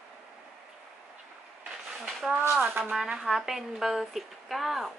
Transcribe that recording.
แล้วก็ต่อมานะคะเป็นเบอร์ 19